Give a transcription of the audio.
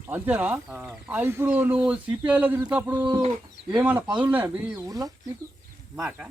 అంతేనా? ఇప్పుడు నువ్వు సిపిఐలో తిరుగుతప్పుడు ఏమన్నా పదవులు ఉన్నాయా మీ ఊర్లో నీకు? మాకా?